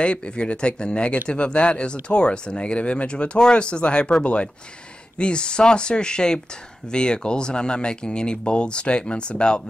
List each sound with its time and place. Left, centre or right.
0.0 s speech: left